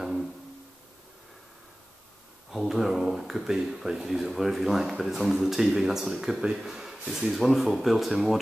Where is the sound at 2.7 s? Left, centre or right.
Centre.